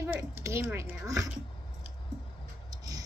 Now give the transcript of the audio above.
Favorite game right now.